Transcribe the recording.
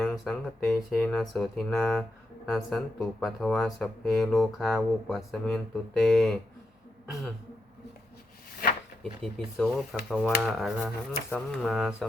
Saṅghatejena sotthinā, nassantupaddavā sabbe rogā vūpasamentu te. Itipi so bhagavā arahaṃ sammāsambuddho